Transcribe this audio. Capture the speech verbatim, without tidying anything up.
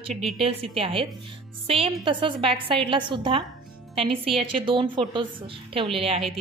Details इथे आहेत. Same तसंच बॅक साईडला सुद्धा त्यांनी सियाचे दोन फोटोज ठेवलेले आहेत.